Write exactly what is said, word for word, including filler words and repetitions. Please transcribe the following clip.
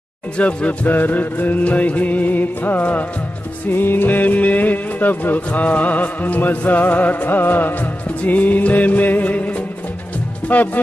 जब दर्द नहीं था सीने में, तब खाक मजा था जीने में। अब।